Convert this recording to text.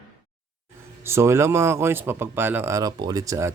So hello mga coins, mapagpalang araw po ulit sa atin.